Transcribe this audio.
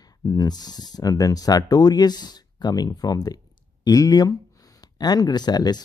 And then sartorius coming from the ilium, and gracilis